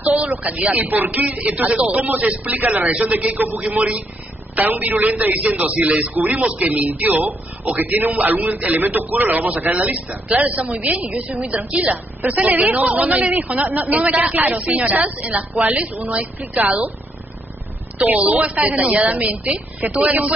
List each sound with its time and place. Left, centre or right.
0.0 s a sound: right
0.3 s speech: right
1.2 s a man's voice: right
2.0 s a man's voice: right
6.1 s a man's voice: right
17.9 s a woman's voice: right
18.2 s a man's voice: right